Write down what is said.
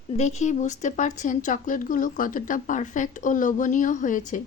দেখেই বুঝতে পারছেন চকলেটগুলো কতটা পারফেক্ট ও লোভনীয় হয়েছে।